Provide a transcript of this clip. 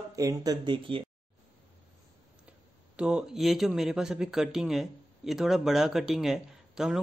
And तक देखिए। तो ये जो मेरे पास अभी कटिंग है ये थोड़ा बड़ा कटिंग है, तो हम लोग।